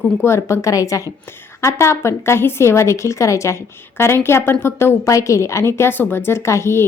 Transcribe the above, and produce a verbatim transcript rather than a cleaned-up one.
कुंकू अर्पण करायचं आहे. आता आपण काही सेवा देखील करायची आहे, कारण की आपण फक्त उपाय केले आणि त्यासोबत जर काही.